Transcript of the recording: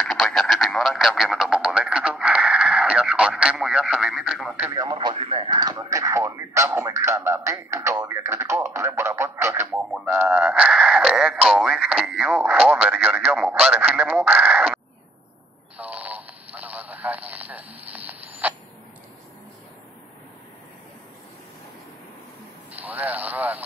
Που έχει αυτή την ώρα και άκουγε με τον πομποδέκτη του. Γεια σου Κωστή μου, γεια σου Δημήτρη, γνωστή διαμόρφωση, ναι, γνωστή φωνή, τα έχουμε ξαναπεί. Το διακριτικό δεν μπορώ να πω ότι το θυμόμουν. Echo Whiskey U, over Γεωργιό μου, πάρε φίλε μου. Με το Βαζαχάκη είσαι. Ωραία, ωραία.